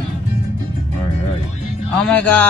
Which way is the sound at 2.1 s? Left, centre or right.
Centre.